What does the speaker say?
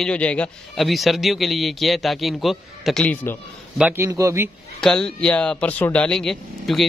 हो जाएगा। अभी सर्दियों के लिए ये किया है ताकि इनको तकलीफ ना हो। बाकी इनको अभी कल या परसों डालेंगे क्योंकि।